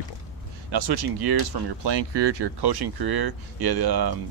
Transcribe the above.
Now, switching gears from your playing career to your coaching career, you had